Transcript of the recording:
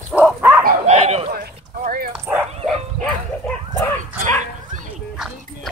How you doing? How are you?